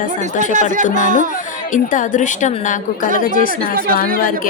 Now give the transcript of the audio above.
సంతోషపడుతున్నాను. ఇంత అదృష్టం నాకు కలగజేసిన స్వామివారికి.